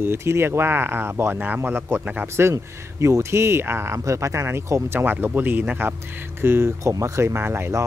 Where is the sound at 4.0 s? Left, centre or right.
Right.